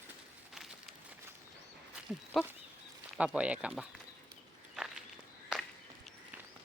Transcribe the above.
പോ, പോയേക്കാം, ബാ.